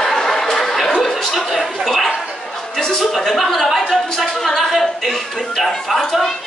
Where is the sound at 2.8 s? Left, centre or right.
Centre.